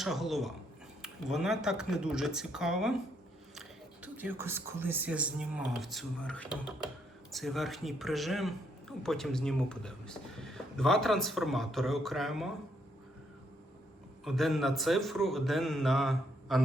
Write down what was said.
Голова. Вона так не дуже цікава. Тут якось колись я знімав цей верхній прижим. Ну, потім зніму, подивлюсь. Два трансформатори окремо. Один на цифру, один на